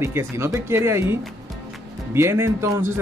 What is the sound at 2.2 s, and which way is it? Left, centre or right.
Speech, centre.